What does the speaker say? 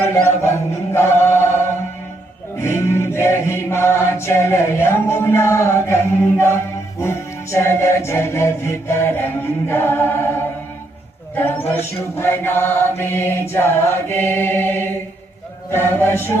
Ganga, Vindhya Himachal Yamuna Ganga, Uchchal जलधि तरंगा। तव शुभ नामे जागे, तव शुभ।